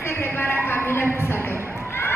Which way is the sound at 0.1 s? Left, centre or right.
Left.